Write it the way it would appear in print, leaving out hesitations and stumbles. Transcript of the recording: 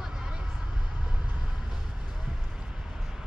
What that is?